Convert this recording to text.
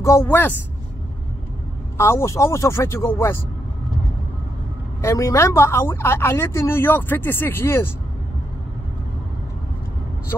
Go west. I was always afraid to go west. And remember, I lived in New York 56 years. So